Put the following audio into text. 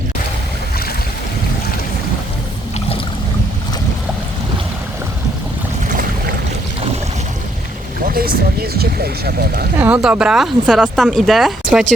Po tej stronie jest cieplejsza woda. No dobra, zaraz tam idę. Słuchajcie,